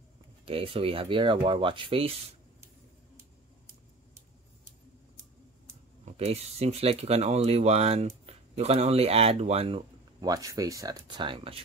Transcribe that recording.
Okay, so we have here a watch face. Okay, seems like you can only add one watch face at a time, as you